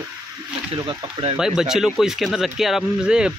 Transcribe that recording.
बच्चे लोग का कपड़ा है। भाई बच्चे लोग को इसके अंदर रख के आराम से।